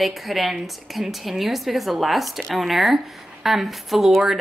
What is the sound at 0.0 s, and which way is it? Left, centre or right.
A woman's voice, centre.